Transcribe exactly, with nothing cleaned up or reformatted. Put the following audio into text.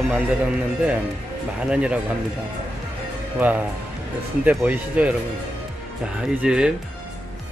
만들었는데 만 원이라고 합니다. 와, 순대 보이시죠, 여러분? 자, 이 집.